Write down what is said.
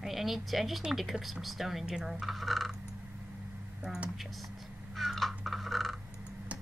I just need to cook some stone in general. Wrong chest.